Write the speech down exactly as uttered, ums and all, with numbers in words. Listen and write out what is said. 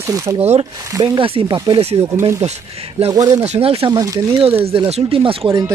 El Salvador venga sin papeles y documentos. La Guardia Nacional se ha mantenido desde las últimas cuarenta.